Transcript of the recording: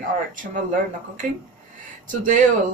Our channel Lerna Cooking. Today we'll